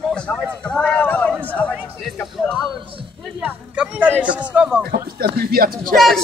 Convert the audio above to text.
Kapitan już się schował. Kapitan wywiadu.